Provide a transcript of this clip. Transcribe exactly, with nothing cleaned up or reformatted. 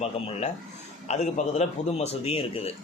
பார்க்க முடியல. அதுக்கு பக்கத்தில் புது மசூதியும் இருக்குது.